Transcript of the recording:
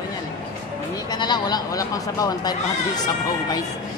Yan eh. Hingi ka na lang, wala pang sabaw. Antayin pa natin yung sabaw, guys.